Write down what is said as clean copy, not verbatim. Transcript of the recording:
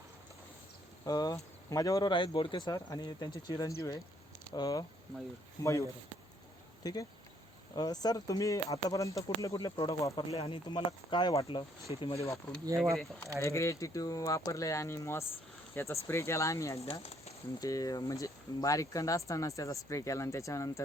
माझ्याबरोबर आहेत बोडके सर आणि त्यांचे चिरंजीव आहे मयूर. मयूर. ठीक आहे. सर, तुम्ही आतापर्यंत कुठले कुठले प्रोडक्ट वापरले आणि तुम्हाला काय वाटलं शेतीमध्ये वापरून? ॲग्री 82 वापरले आणि मॉस याचा स्प्रे केला आम्ही एकदा आणि ते म्हणजे बारीक कंद असतानाच त्याचा स्प्रे केला आणि त्याच्यानंतर.